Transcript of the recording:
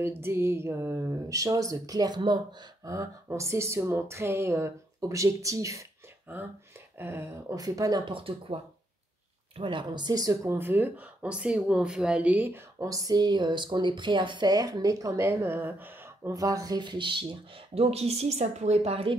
des choses clairement, hein. On sait se montrer objectif, hein. On ne fait pas n'importe quoi. Voilà, on sait ce qu'on veut, on sait où on veut aller, on sait ce qu'on est prêt à faire, mais quand même, on va réfléchir. Donc ici, ça pourrait parler